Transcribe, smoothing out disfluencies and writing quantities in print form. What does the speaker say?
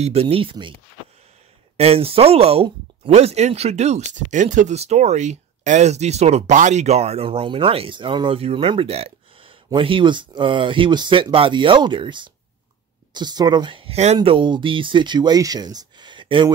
Beneath me. And Solo was introduced into the story as the sort of bodyguard of Roman Reigns. I don't know if you remember that. When he was sent by the elders to sort of handle these situations in